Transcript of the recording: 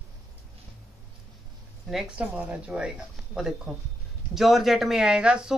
Next हमारा जो आएगा वो देखो जॉर्जेट में आएगा।